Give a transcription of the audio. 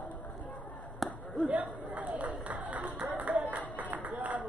Yep.